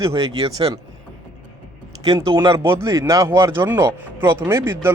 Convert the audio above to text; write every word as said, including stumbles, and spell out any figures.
হয়ে গিয়েছেন, কিন্তু ওনার বদলি না হওয়ার জন্য প্রথমে বিদ্যালয়।